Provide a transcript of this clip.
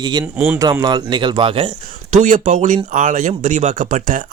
மூன்றாம் நாள் நிகழ்வாக தூய பவுலின் ஆலயம் விரிவாக்கப்பட்ட